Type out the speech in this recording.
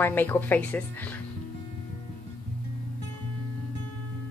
My makeup faces.